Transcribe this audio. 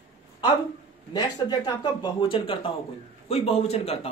अब next subject आपका बहुवचन करता हो, कोई बहुवचन करता।